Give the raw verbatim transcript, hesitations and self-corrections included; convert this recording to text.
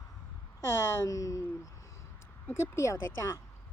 เอ่อ มันคือเปรี้ยวแต่จ้า